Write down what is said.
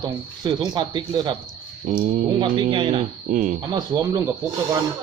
ต้องซื้อถุงพลาสติกเลยครับ ถุงพลาสติกใหญ่น่ะ เอามาสวมลงกระปุกซะก่อน